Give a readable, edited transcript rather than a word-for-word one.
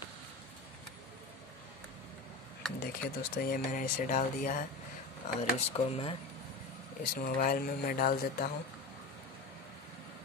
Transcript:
देखिए दोस्तों, ये मैंने इसे डाल दिया है और इसको मैं इस मोबाइल में मैं डाल देता हूँ।